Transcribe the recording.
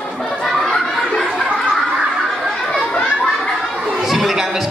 Sig mig lige gang, hvad.